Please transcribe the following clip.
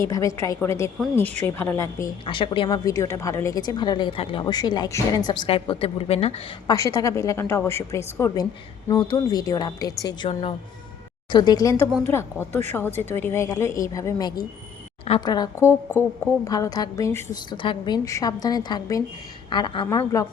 এইভাবে ট্রাই করে দেখুন, নিশ্চয়ই ভালো লাগবে। আশা করি আমার ভিডিওটা ভালো লেগেছে। ভালো লেগে থাকলে অবশ্যই like, share and subscribe করতে ভুলবেন না। পাশে থাকা বেল আইকনটা অবশ্যই প্রেস করবেন নতুন ভিডিওর আপডেটসের জন্য। তো দেখলেন তো বন্ধুরা, কত সহজে তৈরি হয়ে গেল এইভাবে ম্যাগি। আপনারা খুব খুব খুব ভালো থাকবেন, সুস্থ থাকবেন, সাবধানে থাকবেন। আর আমার ব্লগ।